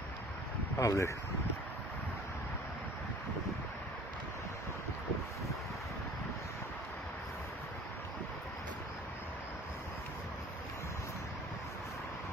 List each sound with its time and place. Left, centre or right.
0.7 s speech: left